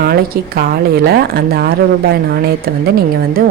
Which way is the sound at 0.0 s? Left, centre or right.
Right.